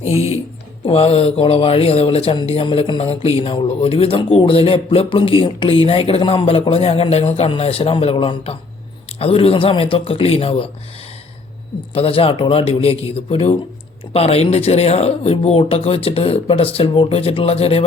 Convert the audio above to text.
ഈ കുളവാഴി അതേപോലെ ചണ്ടി ചമ്മലൊക്കെ ഉണ്ടെങ്കിൽ ക്ലീൻ ആവുള്ളൂ. ഒരുവിധം കൂടുതൽ എപ്പോഴും എപ്പോഴും ക്ലീനായി കിടക്കുന്ന അമ്പലക്കുളം ഞാൻ കണ്ടേക്കുന്നത് കണ്ണേശ്വരം അമ്പലക്കുളമാണ് കേട്ടോ. അത് ഒരുവിധം സമയത്തൊക്കെ ക്ലീൻ ആവുക. ഇപ്പോൾ അതാ ചാട്ടോളം അടിപൊളിയാക്കി. ഇതിപ്പോൾ ഒരു പറയുന്നുണ്ട് ചെറിയ ഒരു ബോട്ടൊക്കെ വെച്ചിട്ട് പെഡസ്റ്റൽ ബോട്ട് വെച്ചിട്ടുള്ള ചെറിയ.